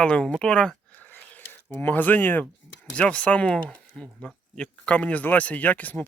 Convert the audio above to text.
Мотора в магазині взяв саму, ну, яка мені здалася якісну.